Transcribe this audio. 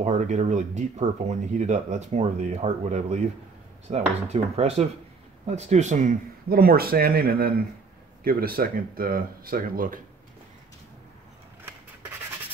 Heart will get a really deep purple when you heat it up. That's more of the heartwood, I believe. So that wasn't too impressive. Let's do a little more sanding and then give it a second look.